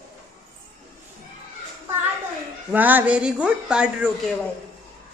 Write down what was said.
વાહ, very good, પાડરું કહેવાય.